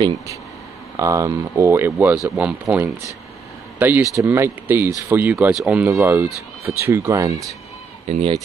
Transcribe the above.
Think, or it was at one point. They used to make these for you guys on the road for 2 grand in the